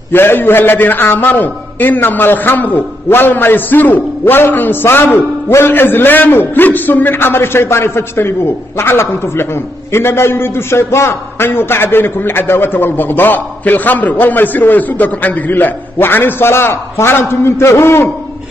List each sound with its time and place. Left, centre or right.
0.1 s a man's voice: left